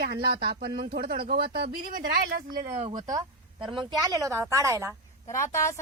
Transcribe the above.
आणला होता, पण मग थोडं थोडं गवत बिरीमध्ये राहिलंच होतं, तर मग ते आलेलं होतं काढायला. तर आता.